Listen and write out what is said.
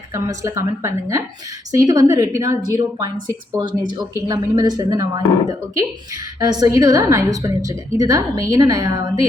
கமெண்ட்ஸில் கமெண்ட் பண்ணுங்கள். ஸோ இது வந்து ரெட்டினால் 0.6% ஓகேங்களா? மினிமலிஸ்ட்லேருந்து நான் வாங்கினது. ஓகே, ஸோ இது தான் நான் யூஸ் பண்ணிகிட்ருக்கேன். இதுதான் மெயினாக நான் வந்து.